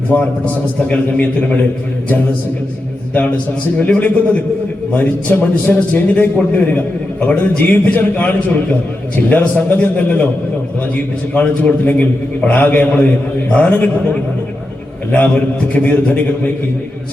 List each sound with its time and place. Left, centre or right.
0.1 s a man's voice: left
3.8 s a man's voice: left
11.3 s a man's voice: left
15.7 s a man's voice: left